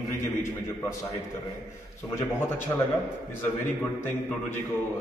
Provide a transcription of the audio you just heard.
के बीच में जो प्रोत्साहित कर रहे हैं। सो मुझे बहुत अच्छा लगा। It's a very good thing. Tudu ji को।